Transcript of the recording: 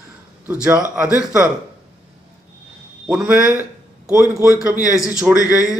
तो अधिकतर उनमें कोई न कोई कमी ऐसी छोड़ी गई।